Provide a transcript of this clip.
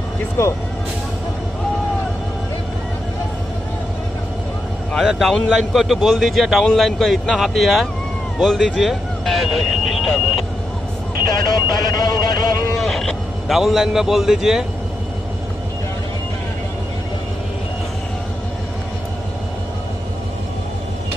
किसको? अरे down line को तो बोल दीजिए, डाउन लाइन को इतना हाथी है बोल दीजिए। डाउन लाइन में बोल दीजिए।